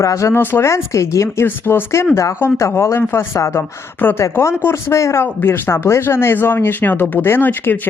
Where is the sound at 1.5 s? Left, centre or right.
Left.